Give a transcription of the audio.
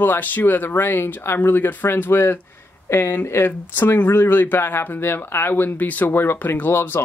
I shoot with at the range, I'm really good friends with, and if something really, really bad happened to them, I wouldn't be so worried about putting gloves on.